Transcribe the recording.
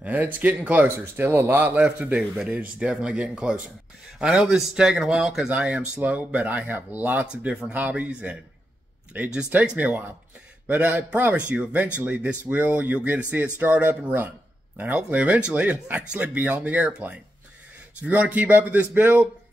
It's getting closer. Still a lot left to do, but it's definitely getting closer. I know this is taking a while because I am slow, but I have lots of different hobbies and it just takes me a while. But I promise you, eventually you'll get to see it start up and run. And hopefully eventually it'll actually be on the airplane. So if you want to keep up with this build,